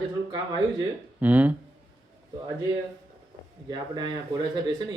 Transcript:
થોડું કામ આવ્યું છે. તો આજે જે આપણે અહીંયા ઘોડાસર રહેશે ને.